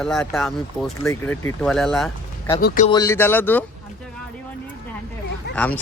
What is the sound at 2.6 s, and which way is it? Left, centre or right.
Speech, left.